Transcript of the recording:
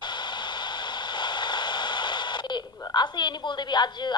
अस एह् निं बोलदे भी अज्ज।